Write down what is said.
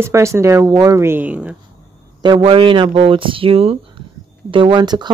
This person, they're worrying. They're worrying about you. They want to come.